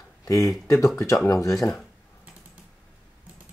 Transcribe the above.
Thì tiếp tục cái chọn dòng dưới xem nào.